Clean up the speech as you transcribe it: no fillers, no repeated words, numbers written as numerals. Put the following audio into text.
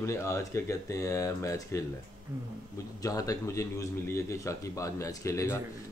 ने आज क्या कहते हैं मैच खेलना है। जहाँ तक मुझे न्यूज़ मिली है कि शाकिब आज मैच खेलेगा।